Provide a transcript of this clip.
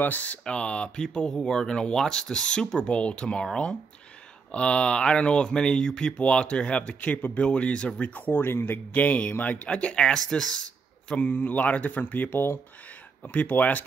Us people who are going to watch the Super Bowl tomorrow. I don't know if many of you people out there have the capabilities of recording the game. I get asked this from a lot of different people. People ask